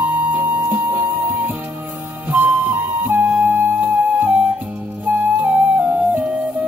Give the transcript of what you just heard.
(no speech)